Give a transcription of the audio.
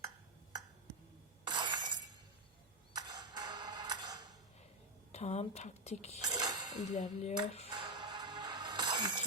Tamam, taktik ilerliyor.